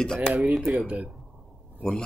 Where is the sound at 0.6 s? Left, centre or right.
Centre.